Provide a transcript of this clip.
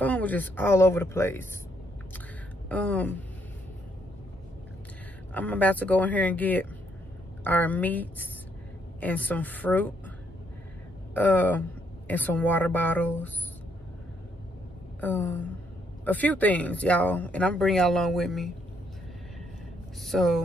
Phone was just all over the place. I'm about to go in here and get our meats and some fruit, and some water bottles. A few things, y'all, and I'm bringing y'all along with me. So.